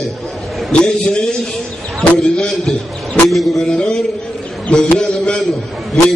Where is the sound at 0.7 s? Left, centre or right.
Centre.